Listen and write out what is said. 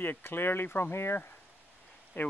See it clearly from here. It